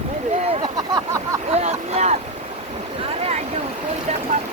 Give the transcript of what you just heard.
আরে।